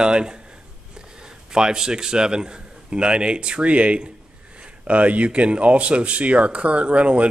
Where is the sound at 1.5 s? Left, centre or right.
Centre.